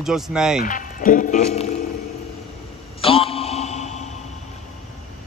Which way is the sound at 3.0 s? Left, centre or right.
Centre.